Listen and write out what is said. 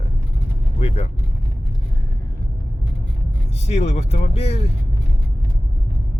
Вибір. Сіли в автомобіль.